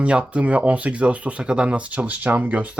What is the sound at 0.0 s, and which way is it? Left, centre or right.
Speech, centre.